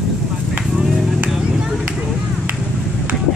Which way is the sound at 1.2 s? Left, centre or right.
Centre.